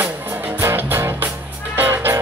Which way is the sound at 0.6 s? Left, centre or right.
Right.